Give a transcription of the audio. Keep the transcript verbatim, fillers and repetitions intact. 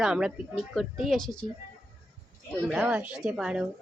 আমরা পিকনিক করতেই এসেছি, তোমরাও আসতে পারো।